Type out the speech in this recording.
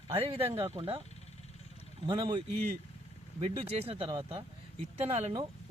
అదేవిధంగా కాకుండా మనము ఈ బెడ్డు చేసిన తర్వాత ఇత్తనాలను